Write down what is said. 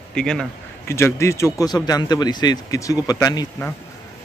ठीक है ना, कि जगदीश चौक को सब जानते हैं पर इसे किसी को पता नहीं इतना।